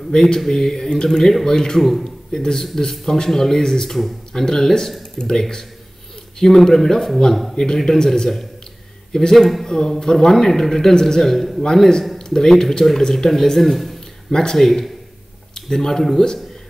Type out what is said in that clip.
Weight we intermediate while true. This function always is true until unless it breaks. Human pyramid of 1, it returns a result. If we say for 1 it returns result, 1 is the weight whichever it is returned less than max weight, then what we do is